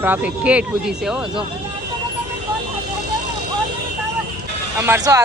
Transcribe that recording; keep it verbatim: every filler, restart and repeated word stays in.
Traffic ઠેઠ સુધી છે હો. જો અમાર જો.